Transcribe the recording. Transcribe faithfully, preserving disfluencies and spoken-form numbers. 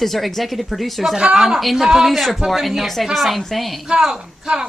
Are executive producers that are Well, call 'em, on, in the police call them, put them here. report, and they'll say the same Call 'em. thing. Call them, call.